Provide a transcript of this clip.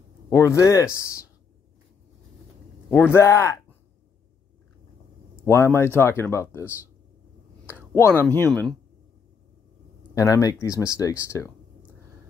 Or this. Or that. Why am I talking about this? One, I'm human, and I make these mistakes too.